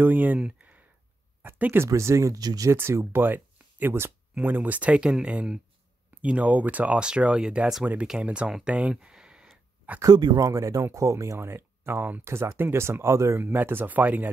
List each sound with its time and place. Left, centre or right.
0.0 s speech: right
0.4 s a sound: centre
1.6 s speech: right
1.9 s speech: right
2.7 s speech: right; by 9.5 s centre
10.0 s speech: right